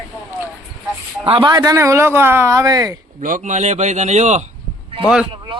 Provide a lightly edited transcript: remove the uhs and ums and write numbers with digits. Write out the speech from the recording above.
હા ભાઈ, તને વ્લોગ આવે. બ્લોકમાં લે ભાઈ તને જો. બોલ.